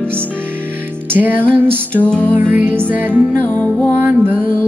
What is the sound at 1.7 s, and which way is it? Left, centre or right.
Music, left.